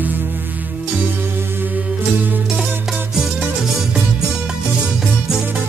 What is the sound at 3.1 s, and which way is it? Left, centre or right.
Music, centre.